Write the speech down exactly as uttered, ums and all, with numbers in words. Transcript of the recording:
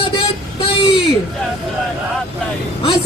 देत नाही.